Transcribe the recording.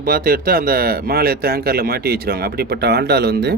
பாத்து எடுத்து அந்த மாலை எடுத்து ஆங்கரில் மாட்டி வச்சிருவாங்க. அப்படிப்பட்ட ஆண்டாள் வந்து.